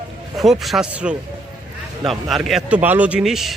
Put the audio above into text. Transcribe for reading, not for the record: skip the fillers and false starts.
খুব সাশ্রয় দাম, আর এত ভালো জিনিস।